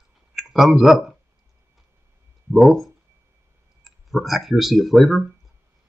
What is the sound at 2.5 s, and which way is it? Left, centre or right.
Speech, centre.